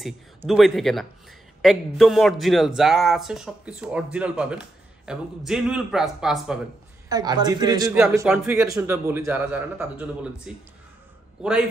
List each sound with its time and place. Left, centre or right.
0.0 s a man's voice: centre
7.1 s a man's voice: centre